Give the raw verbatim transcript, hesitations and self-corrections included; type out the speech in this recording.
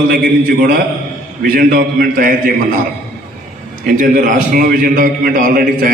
దగ్గర నుంచి కూడా విజన్ డాక్యుమెంట్ తయారు చేయమన్నారు. ఎందుకంటే రాష్ట్రంలో vision document already తయారు.